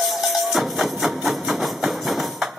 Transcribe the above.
(no speech)